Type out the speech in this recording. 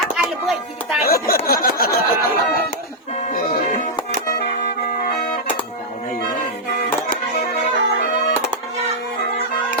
ไอ้ระเบิดขี้ตาย เอาได้อยู่นะ